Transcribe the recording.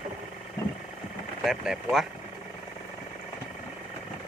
Tép đẹp quá.